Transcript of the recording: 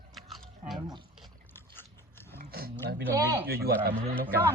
ขายหมด นะพี่น้อง ยั่วๆ ตำบักหุ่งนำกัน